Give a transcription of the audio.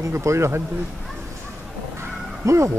Gebäude handelt. Naja,